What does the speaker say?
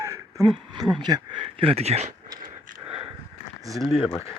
Tamam tamam gel. Gel hadi gel. Zilliye bak.